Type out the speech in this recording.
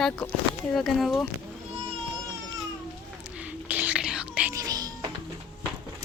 ಸಾಕು. ಇವಾಗ ನಾವು ಕೆಳಗಡೆ ಹೋಗ್ತಾ ಇದ್ದೀವಿ.